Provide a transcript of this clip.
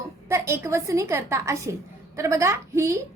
तर एकवचनी कर्ता असेल. तर बघा, ही.